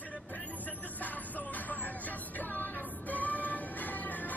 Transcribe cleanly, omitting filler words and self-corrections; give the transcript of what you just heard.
To the bed and set this house on fire. Just gonna stand there.